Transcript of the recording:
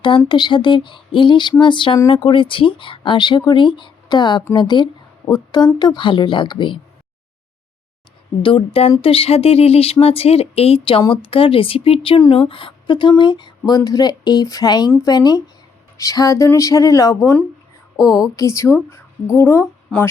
দুর্দান্ত স্বাদের ইলিশ মাছ রান্না করেছি। আশা করি তা আপনাদের অত্যন্ত ভালো লাগবে। দুর্দান্ত স্বাদের ইলিশ মাছের এই চমৎকার রেসিপির জন্য প্রথমে বন্ধুরা এই ফ্রাইং প্যানে স্বাদ অনুসারে লবণ ও কিছু গুঁড়ো।